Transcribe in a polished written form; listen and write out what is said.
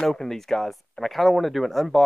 Open these guys, and I kind of want to do an unboxing.